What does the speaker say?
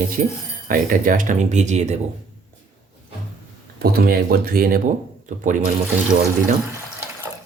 আর এটা জাস্ট আমি ভিজিয়ে দেব। প্রথমে একবার ধুয়ে নেব। তো পরিমাণ মতন জল দিলাম।